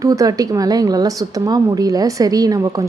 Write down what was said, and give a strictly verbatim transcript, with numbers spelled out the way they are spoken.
Two தேர்ட்டிக்கு மேலே எங்களால் சுத்தமாக முடியல. சரி, நம்ம கொஞ்சம்.